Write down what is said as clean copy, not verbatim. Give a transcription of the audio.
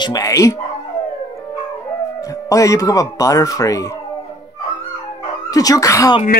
Me? Oh yeah, you become a Butterfree. Did you call me?